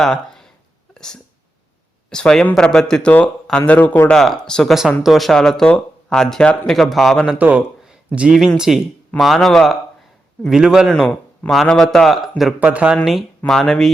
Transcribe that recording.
స్వయం ప్రపత్తితో అందరూ కూడా సుఖ సంతోషాలతో ఆధ్యాత్మిక భావనతో జీవించి మానవ విలువలను, మానవతా దృక్పథాన్ని, మానవీయ.